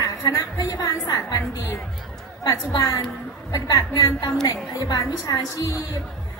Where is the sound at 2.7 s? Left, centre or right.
Left.